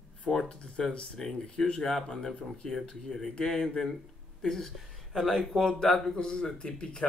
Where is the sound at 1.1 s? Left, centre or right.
Centre.